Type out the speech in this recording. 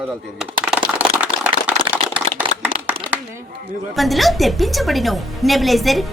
తెలియజేస్తున్నాను. మందులు తెప్పించబడును. నెబులైజర్.